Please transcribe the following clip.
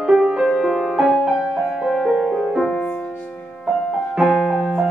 (no speech)